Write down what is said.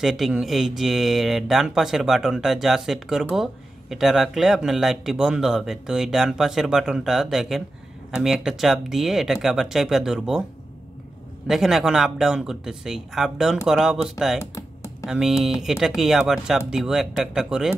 Setting, এই যে ডান পাশের বাটনটা যা সেট করব এটা রাখলে আপনার লাইটটি বন্ধ হবে। তো এই ডান পাশের বাটনটা দেখেন, আমি একটা চাপ দিয়ে এটাকে আবার চাইপা ধরবো। দেখেন এখন আপ ডাউন করতেছে। এই আপ ডাউন করা অবস্থায় আমি এটাকেই আবার চাপ দিব একটা একটা করে।